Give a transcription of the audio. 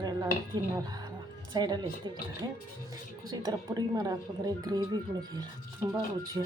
ಎಲ್ಲ ತಿನ್ನಲ್ಲ, ಸೈಡಲ್ಲಿ ಎತ್ತಿಡ್ತಾರೆ. ಸೊ ಈ ಥರ ಪುರಿ ಮಾಡಿ ಹಾಕಿದ್ರೆ ಗ್ರೇವಿಗಳಿಗೆ ತುಂಬ ರುಚಿ.